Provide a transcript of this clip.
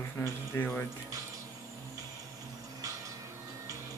Нужно сделать.